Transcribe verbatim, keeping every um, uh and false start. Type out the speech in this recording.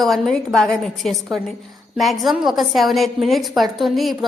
One minute బాగా mix చేసుకోండి. Maximum ఒక seven eight minutes పడుతుంది. ఈ.